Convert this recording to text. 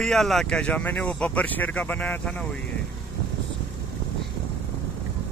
वही इलाका है जहाँ मैंने वो बब्बर शेर का बनाया था ना, वही है।